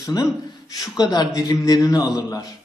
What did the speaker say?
şu kadar dilimlerini alırlar.